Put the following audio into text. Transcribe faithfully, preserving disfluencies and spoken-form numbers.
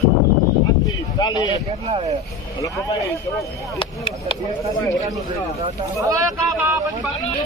પાંત્રીસ, ચાલીસ. લખોભાઈ.